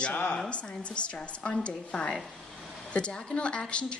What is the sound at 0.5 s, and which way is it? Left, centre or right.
A woman's voice, left.